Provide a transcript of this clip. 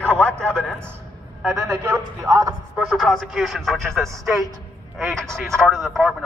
Collect evidence, and then they give it to the Office of Special Prosecutions, which is a state agency. It's part of the Department